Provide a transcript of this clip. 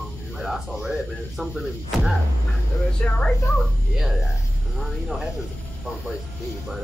Yeah, I saw red, man. Something in me snapped. That shit all right though? Yeah. You know, heaven's a fun place to be, but.